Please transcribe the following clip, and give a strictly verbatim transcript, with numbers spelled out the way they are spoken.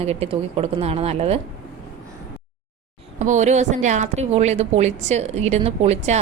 കെട്ടി തൂക്കി കൊടുക്കുന്നതാണ് നല്ലത്. അപ്പോൾ ഒരു ദിവസം രാത്രി ഫുൾ ഇത് പൊളിച്ച് ഇരുന്ന് പൊളിച്ചാൽ.